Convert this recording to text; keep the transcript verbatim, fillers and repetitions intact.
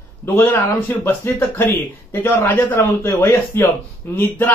दोघ जण आरामशीर बसले तर खरी. त्याच्यावर राजा त्याला म्हणतोय, वयस्य निद्रा.